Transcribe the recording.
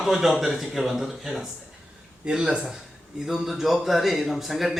ಜವಾಬ್ದಾರಿ ಸಿಕ್ಕಿರುವಂಥದ್ದು ಹೇಗನ್ಸುತ್ತೆ? ಇಲ್ಲ ಸರ್, ಇದೊಂದು ಜವಾಬ್ದಾರಿ ನಮ್ಮ ಸಂಘಟನೆ.